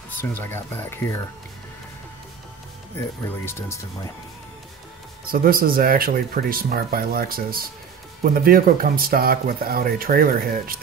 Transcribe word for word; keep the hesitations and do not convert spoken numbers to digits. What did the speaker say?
As soon as I got back here, it released instantly. So this is actually pretty smart by Lexus. When the vehicle comes stock without a trailer hitch,